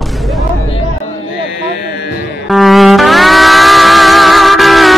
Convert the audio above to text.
Yeah.